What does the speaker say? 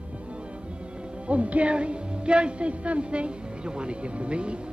Oh, Gary. Gary, say something. You don't want to hear from me.